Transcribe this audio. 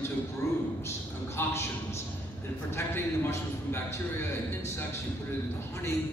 Into brews, concoctions, and protecting the mushroom from bacteria and insects. You put it into honey.